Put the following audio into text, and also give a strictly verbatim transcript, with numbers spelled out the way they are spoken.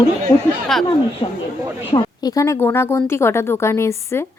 অতি সুনামের সঙ্গে। এখানে গোনাগুনতি কটা দোকান এসছে।